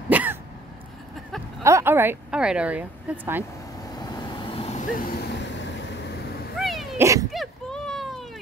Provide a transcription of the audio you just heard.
Oh, all right. All right, Oreo. That's fine. Good boy.